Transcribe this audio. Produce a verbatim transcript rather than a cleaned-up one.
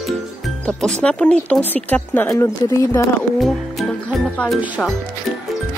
Tapos na po nitong sikat na ano diri dara oh. Daghan na kayo siya.